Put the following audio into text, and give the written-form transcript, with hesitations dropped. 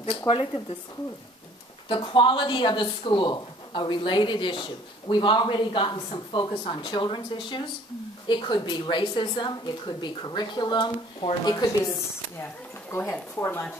The quality of the school. The quality of the school, a related issue. We've already gotten some focus on children's issues. It could be racism, it could be curriculum, Poor it could be, lunches, yeah. Go ahead. Poor lunches.